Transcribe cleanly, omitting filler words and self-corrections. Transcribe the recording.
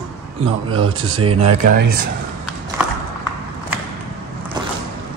Not really to see in there, guys.